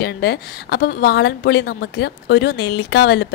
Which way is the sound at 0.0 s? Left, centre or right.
Left.